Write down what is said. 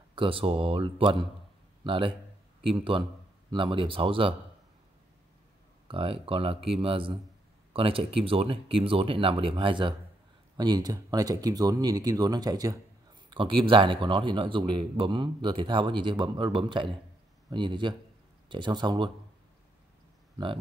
Cửa sổ tuần là đây, kim tuần là một điểm 6 giờ. Đấy, còn là kim con này chạy kim rốn này, kim rốn này nằm ở điểm 2 giờ. Nó nhìn chưa? Con này chạy kim rốn, nhìn thấy kim rốn đang chạy chưa? Còn kim dài này của nó thì nó dùng để bấm giờ thể thao, bác nhìn chưa? Bấm bấm chạy này. Nó nhìn thấy chưa? Chạy song song luôn. Đấy.